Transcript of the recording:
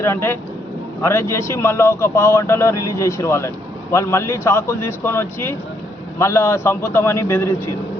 అంటే అరెస్ట్ చేసి మళ్ళీ ఒక పావు గంటలో రిలీజ్ చేసిరు వాళ్ళని. వాళ్ళు మళ్ళీ చాకులు తీసుకొని వచ్చి మళ్ళీ సంపుతామని బెదిరించారు.